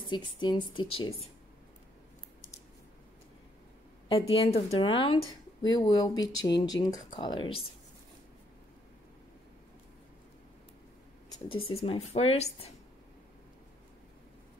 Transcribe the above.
16 stitches. At the end of the round, we will be changing colors. So this is my first.